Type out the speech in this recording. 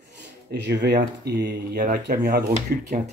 Et il y a la caméra de recul qui est.